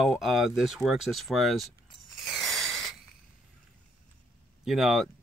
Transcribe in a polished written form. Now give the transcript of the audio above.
This works as far as, you know,